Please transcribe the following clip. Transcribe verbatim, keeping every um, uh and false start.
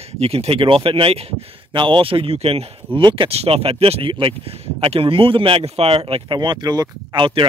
You can take it off at night. Now also you can look at stuff at this, like I can remove the magnifier. Like if I wanted to look out there,